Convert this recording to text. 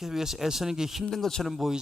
위해서 애쓰는 게 힘든 것처럼 보이지.